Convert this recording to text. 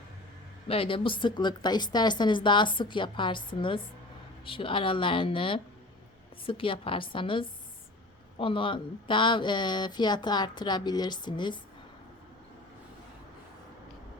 Böyle bu sıklıkta, isterseniz daha sık yaparsınız. Şu aralarını sık yaparsanız onu daha fiyatı artırabilirsiniz.